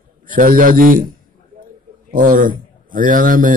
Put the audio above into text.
शैलजा जी और हरियाणा में।